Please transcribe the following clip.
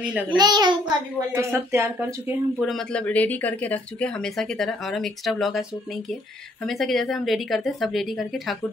लग रहा है। नहीं, हमको अभी बोलना तो सब तैयार कर चुके हैं हम पूरा, मतलब रेडी करके रख चुके हैं हमेशा की तरह। और हम एक्स्ट्रा व्लॉग आज शूट नहीं किए, हमेशा के जैसे हम रेडी करते हैं, सब रेडी करके ठाकुर।